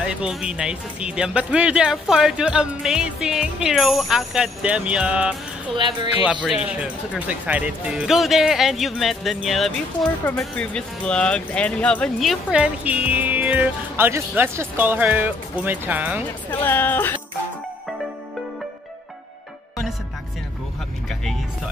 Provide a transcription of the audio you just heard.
It will be nice to see them. But we're there for the amazing Hero Academia collaboration. So we're so excited to go there, and you've met Daniela before from my previous vlogs, and we have a new friend here. Let's just call her Ume-chan. Hello. Nasa taxi na po kami, guys. So